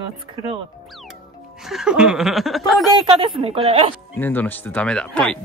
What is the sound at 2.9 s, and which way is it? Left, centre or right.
A woman's voice, centre.